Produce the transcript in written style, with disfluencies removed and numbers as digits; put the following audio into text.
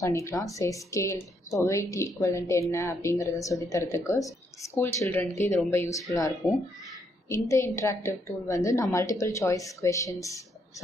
பண்ணிக்கலாம். Say scale, so weight equivalent என்ன அப்படிங்கிறத சொல்லித்தரத்துக்கு ஸ்கூல் சில்ட்ரனுக்கு இது ரொம்ப யூஸ்ஃபுல்லாக இருக்கும். இந்த இன்ட்ராக்டிவ் டூல் வந்து நான் multiple choice questions.